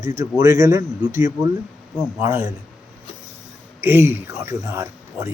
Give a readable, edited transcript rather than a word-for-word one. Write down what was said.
মাটিতে পড়ে গেলেন, লুটিয়ে পড়লেন এবং মারা গেলেন। এই ঘটনার পরে।